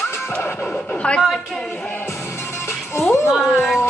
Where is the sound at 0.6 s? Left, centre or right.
Left.